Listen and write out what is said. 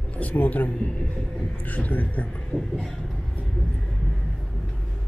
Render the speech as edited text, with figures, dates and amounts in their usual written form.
Посмотрим, что и как.